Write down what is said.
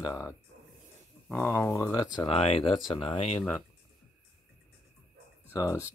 Oh, well, that's an A, isn't it? So it's